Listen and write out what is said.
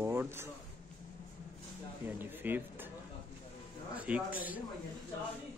Fourth, ये जी fifth, six.